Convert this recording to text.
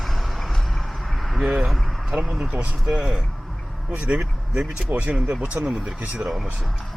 이게 다른 분들도 오실 때 혹시 내비 찍고 오시는데 못 찾는 분들이 계시더라고요, 한 번씩.